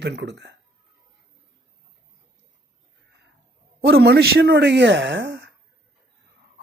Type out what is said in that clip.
கொடுங்க. ஒரு மனுஷனுடைய